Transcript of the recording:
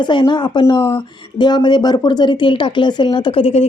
कसं आहे ना, आपण देवामध्ये भरपूर जरी तेल टाकलं असेल ना, तर कधी कधी.